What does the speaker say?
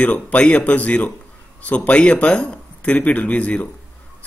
Pi அப்போ 0. So by அப்போ திருப்பி it will be 0.